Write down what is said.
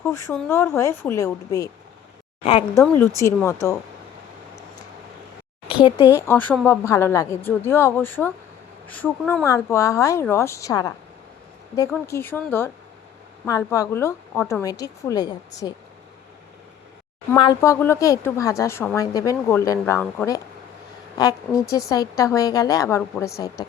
খুব সুন্দর হয়ে ফুলে উঠবে, একদম লুচির মতো। খেতে অসম্ভব ভালো লাগে, যদিও অবশ্য শুকনো মালপোয়া হয়, রস ছাড়া। দেখুন কি সুন্দর মালপোয়াগুলো অটোমেটিক ফুলে যাচ্ছে। মালপোয়াগুলোকে একটু ভাজার সময় দেবেন গোল্ডেন ব্রাউন করে। এক নিচের সাইডটা হয়ে গেলে আবার উপরের সাইডটা।